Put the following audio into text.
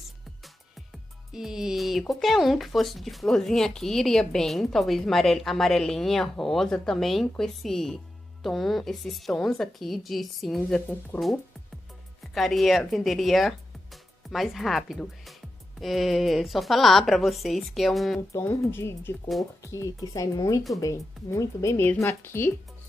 E qualquer um que fosse de florzinha aqui iria bem, talvez amarelinha, rosa também, com esse tom, esses tons aqui de cinza com cru, venderia mais rápido. É só falar pra vocês que é um tom de cor que sai muito bem, muito bem mesmo. Aqui.